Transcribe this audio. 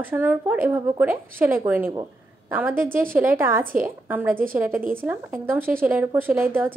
বসানোর পর এভাবে করে সেলাই করে নিব। আমাদের যে সেলাইটা আছে, আমরা যে সেলাইটা দিয়েছিলাম একদম সেই সেলাইয়ের উপর সেলাই দেওয়ার।